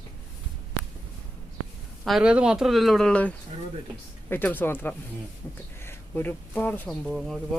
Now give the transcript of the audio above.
ആയുർവേദം മാത്രമല്ലല്ലോ ഇവിടെ ഉള്ളത്, ഐറ്റംസ് മാത്രം. ഓക്കെ, ഒരുപാട് സംഭവങ്ങൾ, ഒരുപാട്.